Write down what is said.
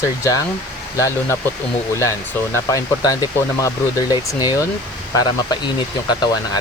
Sir Jang, lalo na po't umuulan. So napaka-importante po ng mga brooder lights ngayon para mapainit yung katawan ng